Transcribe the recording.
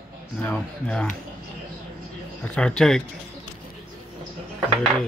No, yeah. That's our take. There it is.